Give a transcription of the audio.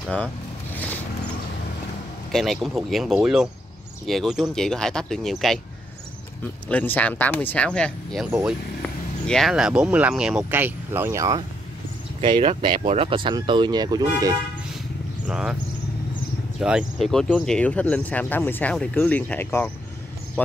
Đó. Cây này cũng thuộc dạng bụi luôn. Về cô chú anh chị có thể tách được nhiều cây. Linh sam 86 ha, dạng bụi. Giá là 45.000 một cây, loại nhỏ. Cây rất đẹp và rất là xanh tươi nha cô chú anh chị. Đó. Rồi thì cô chú anh chị yêu thích linh sam 86 thì cứ liên hệ con.